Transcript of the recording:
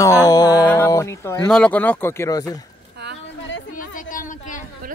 No, no lo conozco, quiero decir.